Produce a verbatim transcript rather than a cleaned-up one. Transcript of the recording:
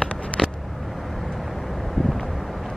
(no speech)